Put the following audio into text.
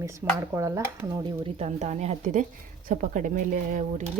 Miss ಮಾಡ್ಕೊಳ್ಳಲ್ಲ. ನೋಡಿ, ಉರಿ ತಂತಾನೇ ಹತ್ತಿದೆ. ಸ್ವಲ್ಪ ಕಡಿಮೆ ಉರಿಲಿ.